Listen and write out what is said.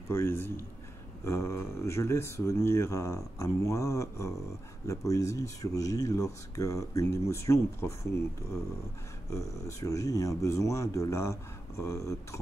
Poésie. Je laisse venir à moi, la poésie surgit lorsque une émotion profonde surgit et un besoin de la